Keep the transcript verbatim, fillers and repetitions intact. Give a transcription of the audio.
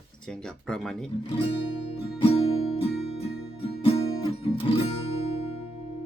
เสียงจะประมาณนี้